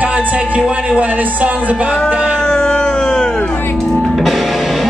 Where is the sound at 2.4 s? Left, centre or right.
Centre.